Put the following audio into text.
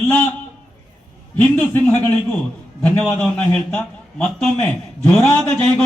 ಎಲ್ಲ ಹಿಂದೂ ಸಿಂಹಗಳಿಗೂ ಧನ್ಯವಾದವನ್ನ ಹೇಳ್ತಾ ಮತ್ತೊಮ್ಮೆ ಜೋರಾದ ಜಯಘೋಷ.